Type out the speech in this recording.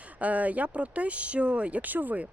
Я про те, що якщо ви